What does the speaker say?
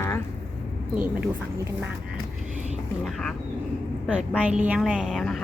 นี่มาดูฝั่งนี้กันบ้างนะ นี่นะคะ เปิดใบเลี้ยงแล้วนะคะ